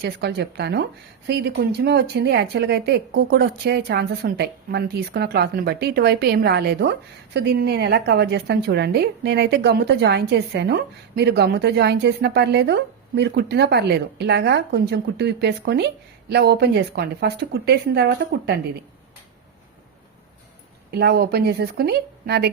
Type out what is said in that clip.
చేసుకోవాలో చెప్తాను. సో ఇది కొంచెమే వచ్చింది. యాక్చువల్గా అయితే ఎక్కువ కూడా వచ్చే ఛాన్సెస్ ఉంటాయి మనం తీసుకున్న క్లాత్ని బట్టి. ఇటువైపు ఏం రాలేదు. సో దీన్ని నేను ఎలా కవర్ చేస్తాను చూడండి. నేనైతే గమ్ముతో జాయిన్ చేశాను. మీరు గమ్ముతో జాయిన్ చేసినా పర్లేదు, మీరు కుట్టినా పర్లేదు. ఇలాగా కొంచెం కుట్టు విప్పేసుకొని ఇలా ఓపెన్ చేసుకోండి. ఫస్ట్ కుట్టేసిన తర్వాత కుట్టండి. ఇది ఇలా ఓపెన్ చేసేసుకుని నా దగ్గర.